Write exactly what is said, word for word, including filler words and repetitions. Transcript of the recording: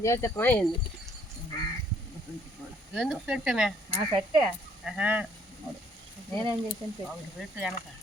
ఏంది? ఎందుకు పెట్టమే? పెట్టే. ఆహా. నేనేం చేశాను? పెట్టు. ఒకటి పెట్టు వెనక.